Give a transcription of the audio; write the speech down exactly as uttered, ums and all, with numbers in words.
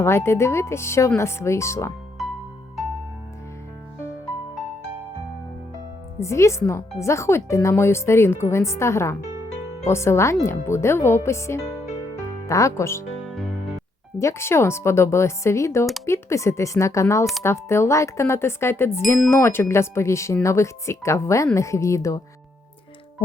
Давайте дивитись, що в нас вийшло. Звісно, заходьте на мою сторінку в Інстаграм. Посилання буде в описі. Також, якщо вам сподобалось це відео, підписуйтесь на канал, ставте лайк та натискайте дзвіночок для сповіщень нових цікавенних відео.